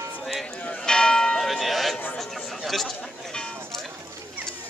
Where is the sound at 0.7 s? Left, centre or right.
Centre.